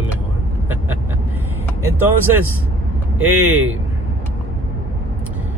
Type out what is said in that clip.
Mejor. Entonces,